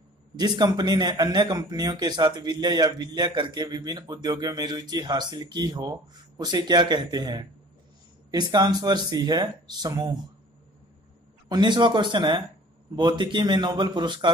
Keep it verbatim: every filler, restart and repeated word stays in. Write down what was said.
जिस कंपनी ने अन्य कंपनियों के साथ विलय या विलय करके विभिन्न उद्योगों में रुचि हासिल की हो उसे क्या कहते हैं? इसका आंसर सी है, समूह। उन्नीसवां क्वेश्चन है, भौतिकी में नोबेल पुरस्कार।